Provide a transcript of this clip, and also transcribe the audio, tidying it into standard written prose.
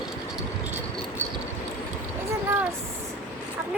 এই যে নার্স, আপনি।